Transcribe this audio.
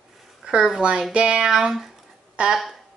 Curved line down, up,